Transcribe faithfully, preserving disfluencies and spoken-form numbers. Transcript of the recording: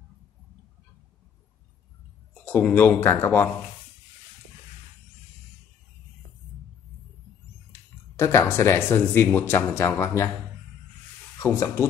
Khung nhôm càng carbon. Tất cả các xe đề sơn zin một trăm phần trăm các bác nhé, không dặm tút.